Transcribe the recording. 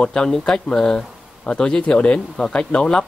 Một trong những cách mà tôi giới thiệu đến và cách đấu lắp.